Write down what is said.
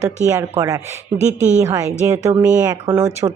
তো কি আর করার, দিতেই হয়, যেহেতু মেয়ে এখনও ছোট।